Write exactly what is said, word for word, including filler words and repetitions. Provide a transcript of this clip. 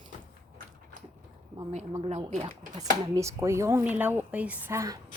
Mamaya maglawoy ako kasi na-miss ko yung nilawoy sa.